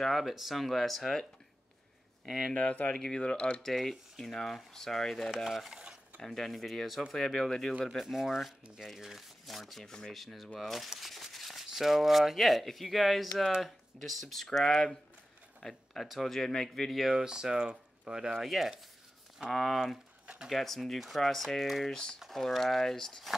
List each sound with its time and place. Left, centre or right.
0.0 s speech: centre
2.2 s speech: centre
2.5 s speech: left
3.7 s speech: centre
5.8 s dishes: centre
6.2 s speech: centre
8.1 s speech: centre
9.8 s speech: centre
17.1 s speech: centre